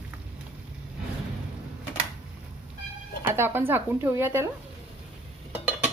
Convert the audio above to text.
आता आपण झाकून ठेवूया त्याला.